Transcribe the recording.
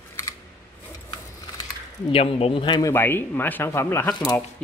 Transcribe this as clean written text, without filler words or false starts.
Dòng bụng 27, mã sản phẩm là H1.